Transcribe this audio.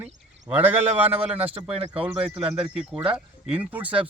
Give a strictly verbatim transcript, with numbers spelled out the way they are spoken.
వడగళ్ల వాన వల్ల నష్టపోయిన కౌలు రైతులందరికీ కూడా ఇన్పుట్ సబ్సిడీ.